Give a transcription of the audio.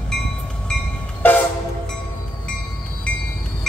(no speech)